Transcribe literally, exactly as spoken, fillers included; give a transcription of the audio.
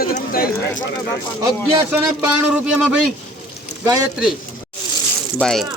અગિયારસો ને બાણું રૂપિયામાં ભાઈ ગાયત્રી. ભાઈ.